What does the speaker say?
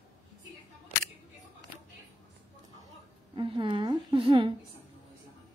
Si le estamos diciendo que eso pasó, eso pasó, por favor. Esa no es la manera.